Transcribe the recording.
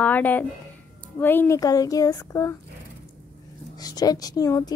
Hard है, वही निकल गया इसका, स्ट्रेच नहीं होती।